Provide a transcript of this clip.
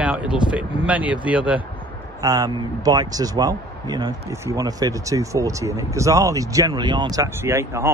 It'll fit many of the other bikes as well, you know, if you want to fit a 240 in it, because the Harleys generally aren't actually 8.5.